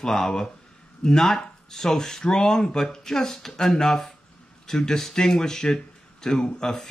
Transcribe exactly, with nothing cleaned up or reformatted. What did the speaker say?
Flower, not so strong, but just enough to distinguish it to a